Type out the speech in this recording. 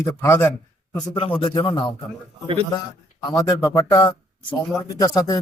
ভাড়া দেন, তো সুতরাং ওদের জন্য না ওঠানো। তো ওনারা আমাদের ব্যাপারটা সমর্পিতার সাথে।